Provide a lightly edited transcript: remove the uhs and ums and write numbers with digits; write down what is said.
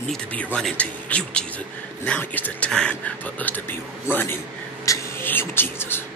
Need to be running to you, Jesus. Now is the time for us to be running to you, Jesus.